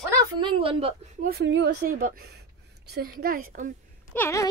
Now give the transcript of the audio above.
We're not from England, but we're from USA. But so guys, yeah, no.